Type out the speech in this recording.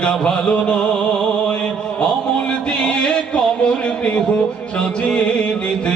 ভালো নয়, অমল দিয়ে কবর গৃহ সাজিয়ে নিতে।